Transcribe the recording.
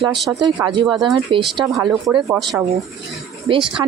সাথে ওই কাজু বাদামের পেস্টটা ভালো করে কষাবো। বেশ।